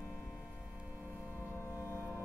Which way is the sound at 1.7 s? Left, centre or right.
Right.